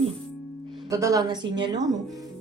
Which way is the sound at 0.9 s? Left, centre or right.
Centre.